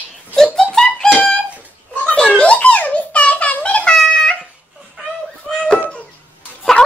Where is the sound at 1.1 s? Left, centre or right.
Centre.